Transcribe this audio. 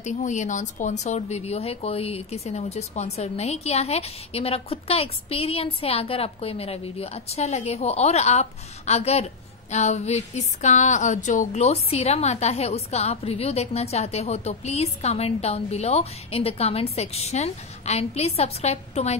हूँ ये non sponsored video है, कोई किसी ने मुझे स्पॉन्सर नहीं किया है, ये मेरा खुद का एक्सपीरियंस है। अगर आपको ये मेरा वीडियो अच्छा लगे हो और आप अगर इसका जो ग्लो सीरम आता है उसका आप रिव्यू देखना चाहते हो तो please comment down below in the comment section and please subscribe to my.